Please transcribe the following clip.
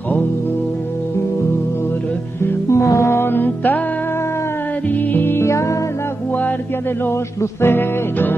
Montaría la guardia de los luceros.